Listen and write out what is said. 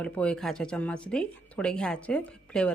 पोहे खायच्या चम्मचनी थोडे घ्यायचे फ्लेवर.